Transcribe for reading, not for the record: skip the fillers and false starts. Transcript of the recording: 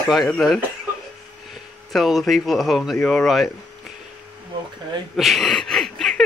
Right, and then tell the people at home that you're alright. I'm okay.